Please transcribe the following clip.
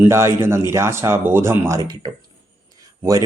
ഉണ്ടായിരുന്ന നിരാശാബോധം മാറിക്കിട്ടും.